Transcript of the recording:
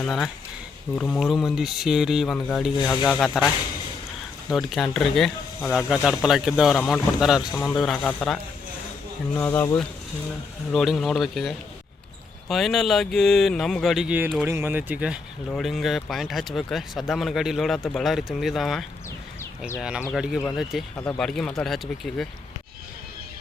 ಅಂದಾನ. ಇವರು ಮೂರು ಮಂದಿ ಸೇರಿ ಒಂದು ಗಾಡಿಗೆ ಹಗ್ಗ ಹಾಕತ್ತಾರ ದೊಡ್ಡ ಕ್ಯಾಂಟ್ರಿಗೆ. ಅದು ಹಗ್ಗ ತಡ್ಪಲ್ ಹಾಕಿದ್ದ ಅವ್ರು ಅಮೌಂಟ್ ಕೊಡ್ತಾರೆ, ಅದ್ರ ಸಂಬಂಧ ಇವ್ರು ಹಾಕತ್ತಾರ. ಇನ್ನೂ ಅದಾವು, ಇನ್ನು ಲೋಡಿಂಗ್ ನೋಡ್ಬೇಕೀಗ. ಫೈನಲ್ ಆಗಿ ನಮ್ಮ ಗಾಡಿಗೆ ಲೋಡಿಂಗ್ ಬಂದೈತಿ. ಈಗ ಲೋಡಿಂಗ್ ಪಾಯಿಂಟ್ ಹಚ್ಬೇಕು. ಸದ್ದಾಮನ ಗಾಡಿ ಲೋಡ್ ಆತು, ಬಳ್ಳಾರಿ ತುಂಬಿದಾವ. ಈಗ ನಮ್ಮ ಗಾಡಿಗೆ ಬಂದೈತಿ, ಅದ ಬಾಡಿಗೆ ಮಾತಾಡಿ ಹಚ್ಬೇಕು ಈಗ.